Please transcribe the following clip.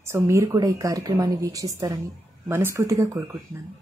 So మీరు కూడా ఈ కార్యక్రమాన్ని వీక్షిస్తారని మనస్ఫూర్తిగా కోరుకుంటున్నాను.